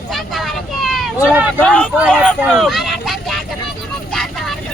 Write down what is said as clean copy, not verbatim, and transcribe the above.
పోరాడతాం, పోరాడతాం.